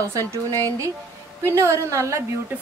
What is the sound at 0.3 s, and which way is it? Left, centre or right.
A woman's voice, right.